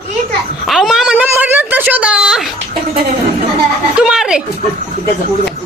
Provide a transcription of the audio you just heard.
अहो मामा, नंबर नंतर शोधा. तू मार रे.